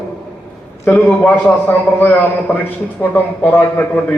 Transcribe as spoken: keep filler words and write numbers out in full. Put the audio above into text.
తెలుగు భాషా సాంప్రదాయాలను పరీక్షించుకోవటం పోరాడినటువంటి.